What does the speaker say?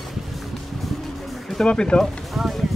Ito ba pinto? Oh, yan.